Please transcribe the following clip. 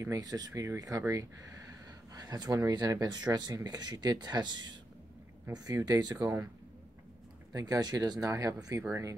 Makes a speedy recovery. That's one reason I've been stressing, because she did test a few days ago. Thank God she does not have a fever.